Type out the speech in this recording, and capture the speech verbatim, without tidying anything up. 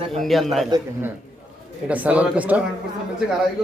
Indian নাইরা। হ্যাঁ। এটা স্যালোয়ার পিসটা।